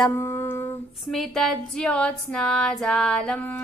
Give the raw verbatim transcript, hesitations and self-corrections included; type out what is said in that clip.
स्मितज्योत्स्नाजालं।